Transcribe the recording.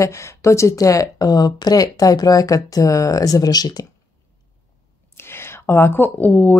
to ćete pre taj projekat završiti. Ovako, u